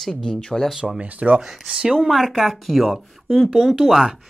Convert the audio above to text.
Seguinte, olha só, mestre, ó, se eu marcar aqui, ó, um ponto A